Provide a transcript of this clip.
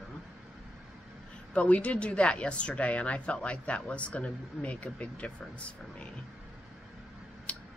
But we did do that yesterday, and I felt like that was going to make a big difference for me.